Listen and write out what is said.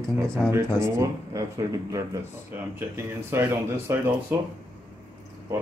Thing is, I'm Complete thirsty. Removal, absolutely bloodless. Okay, I'm checking inside on this side also.